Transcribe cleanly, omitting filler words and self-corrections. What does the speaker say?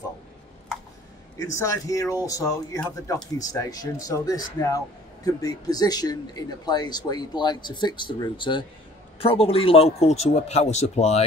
Inside here also you have the docking station, so this now can be positioned in a place where you'd like to fix the router, probably local to a power supply.